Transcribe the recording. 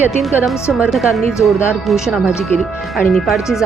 यतीन कदम समर्थकांनी जोरदार घोषणाबाजी केली आणि निफाडची.